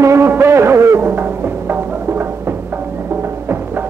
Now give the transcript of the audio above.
انفلوا.